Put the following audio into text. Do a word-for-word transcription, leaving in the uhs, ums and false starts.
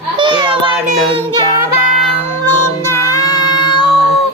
เพื่อวันหนึ่งจะบังลมหนาว